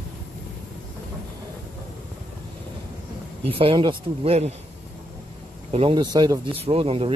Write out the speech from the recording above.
If I understood well, along the side of this road on the